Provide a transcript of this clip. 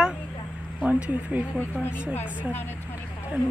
1, 2, 3, 4, 5, 6, 7, 10,